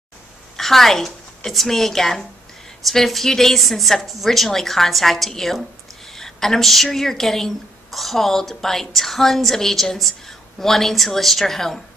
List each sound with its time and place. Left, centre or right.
0.6 s a woman's voice: centre